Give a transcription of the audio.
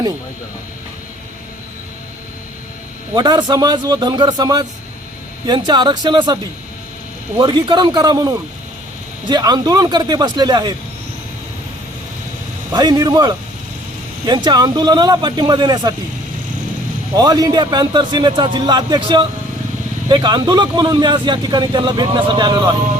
वडार समाज व धनगर समाज यांच्या आरक्षणासाठी वर्गीकरण करा म्हणून जे आंदोलन करते बसलेले आहेत, भाई निर्मळ यांच्या आंदोलनाला पाठिंबा देण्यासाठी all India panther सेनेचा जिल्हा अध्यक्ष, एक आंदोलक म्हणून मी आज या ठिकाणी त्यांना भेटण्यासाठी आलेलो आहे.